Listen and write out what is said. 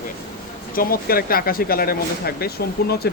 চমৎকার একটা আকাশি কালারের মধ্যে থাকবে, সম্পূর্ণ হচ্ছে।